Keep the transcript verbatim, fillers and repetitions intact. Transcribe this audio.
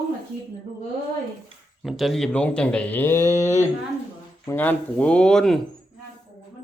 งละคลิปนะลูกเอ้ย มันจะรีบลงจังได งานบ่ มันงานปูน งานปูนมัน